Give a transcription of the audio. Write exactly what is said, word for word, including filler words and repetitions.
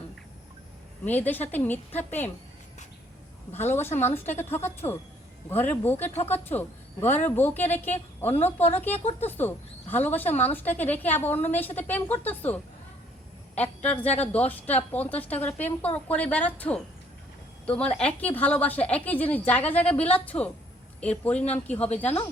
মেয়েদের সাথে মিথ্যা প্রেম, ভালোবাসা মানুষটাকে ঠকাচ্ছ, ঘরের বউকে ঠকাচ্ছ, ঘরের বউকে রেখে অন্য পরকীয়া করতেছো, ভালোবাসা মানুষটাকে রেখে আবার অন্য মেয়ের সাথে প্রেম করতেছো, একটার জায়গা দশটা পঞ্চাশটা করে প্রেম কর- করে বেড়াচ্ছ, তোমার একই ভালোবাসা একই জিনিস জায়গা জায়গায় বিলাচ্ছ, এর পরিণাম কি হবে জানো?